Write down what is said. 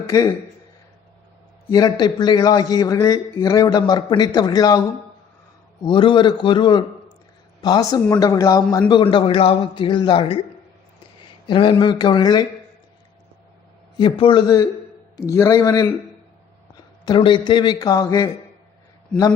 இரட்டை பிள்ளைகளாகிய இவர்கள் இறைவனிடம் அர்ப்பணித்தவர்களாகவும் ஒருவருக்கொருவர் பாசம் கொண்டவர்களாகவும் அன்பு கொண்டவர்களாகவும் திகழ்ந்தார்கள். எனவே அன்புமிக்கவர்களே, எப்பொழுது இறைவனில் தன்னுடைய தேவைக்காக நம்.